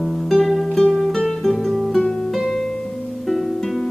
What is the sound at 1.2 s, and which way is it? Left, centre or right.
Guitar, centre.